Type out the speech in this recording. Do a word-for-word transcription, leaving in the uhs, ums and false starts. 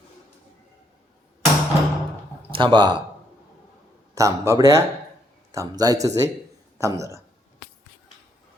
थांबा, थांब बाबड्या, थांब, जायचंच आहे, थांब जरा.